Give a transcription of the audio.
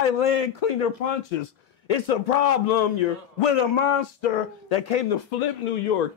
I land cleaner punches. It's a problem. You're with a monster that came to flip New York.